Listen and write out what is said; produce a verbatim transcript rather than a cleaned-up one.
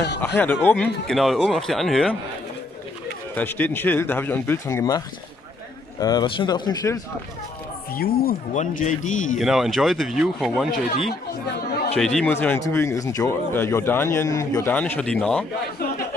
Ach ja, da oben, genau, da oben auf der Anhöhe, da steht ein Schild, da habe ich auch ein Bild von gemacht. Äh, was stand da auf dem Schild? View one J D. Genau, enjoy the view for one J D. J D, muss ich noch hinzufügen, ist ein jo äh, Jordanien, jordanischer Dinar.